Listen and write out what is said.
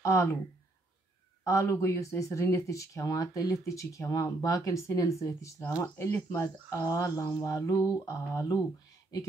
آلوٗ۔ آلوٗ گوٚو یُس أسۍ رٔنِتھ تہِ چھِ کھٮ۪وان، تٔلِتھ تہِ چھِ کھٮ۪وان، باقیَن سِنٮ۪ن سۭتۍ تہِ چھِ ترٛاوان۔ الف مد آ، لام واو لوٗ، آلوٗ۔